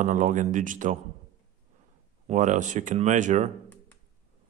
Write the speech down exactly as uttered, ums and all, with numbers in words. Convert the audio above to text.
Analog and digital. What else you can measure?